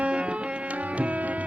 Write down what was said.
(no speech)